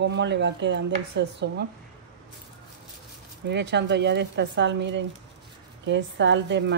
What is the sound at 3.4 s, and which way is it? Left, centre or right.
Speech, right.